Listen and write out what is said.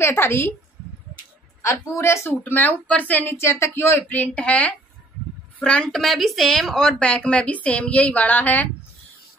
थारी। और पूरे सूट में ऊपर से नीचे तक यो ही प्रिंट है, फ्रंट में भी सेम और बैक में भी सेम यही वाला है।